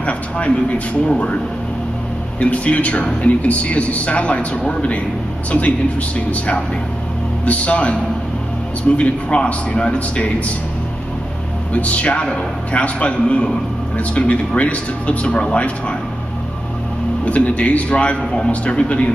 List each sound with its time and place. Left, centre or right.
0.0 s a man's voice: left
2.4 s a man's voice: left
11.7 s a man's voice: left
17.2 s a man's voice: left